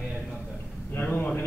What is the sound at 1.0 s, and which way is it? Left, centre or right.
Speech, left.